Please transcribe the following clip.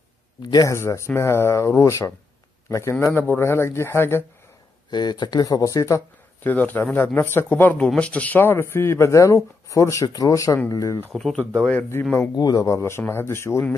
جاهزة اسمها روشن، لكن اللي أنا بوريها لك دي حاجة تكلفة بسيطة تقدر تعملها بنفسك. وبرضه مشط الشعر في بداله فرشة روشن للخطوط الدوائر دي موجودة برضه، عشان ما حدش يقول.